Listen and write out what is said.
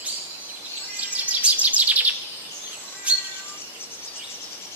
(no speech)